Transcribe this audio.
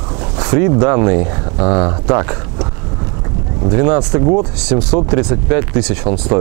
Фрид данный, так, 12 год, 735 тысяч он стоит.